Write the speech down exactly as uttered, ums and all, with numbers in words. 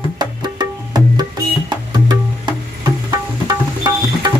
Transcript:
(no speech)